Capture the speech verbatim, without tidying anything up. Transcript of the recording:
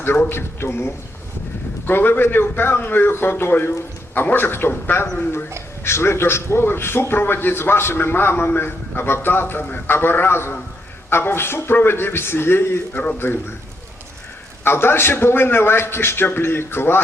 Років тому, коли ви невпевненою ходою, а може, хто впевненою, йшли до школи в супроводі з вашими мамами або татами, або разом, або в супроводі всієї родини. А далі були нелегкі щаблі, класи.